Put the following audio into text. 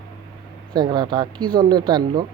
চ্যাংড়াটা কি জন্যে টানলো।